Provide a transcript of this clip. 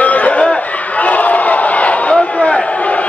Go for it!